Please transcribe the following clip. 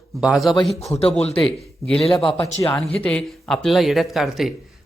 बाजाबाई ही खोटं बोलते, गेलेल्या बापाची आण घेते, आपल्याला येड्यात काढते.